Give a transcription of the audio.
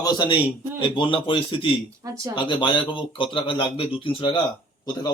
পয়সা নেই, এই বন্যা পরিস্থিতি। আচ্ছা। কালকে বাজার করবো, কত টাকা লাগবে? 200-300 টাকা কোথায় পাবো?